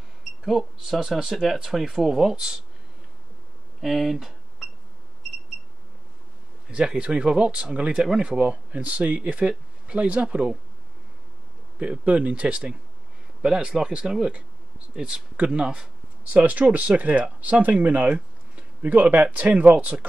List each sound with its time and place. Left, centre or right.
0.5 s speech: centre
3.8 s a sound: centre
6.7 s speech: centre
11.8 s speech: right